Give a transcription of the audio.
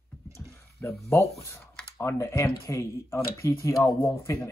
The bolt on the PTO won't fit on.